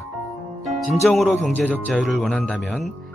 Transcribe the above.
진정으로 경제적 자유를 원한다면